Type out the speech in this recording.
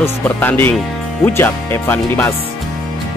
Harus bertanding, ucap Evan Dimas.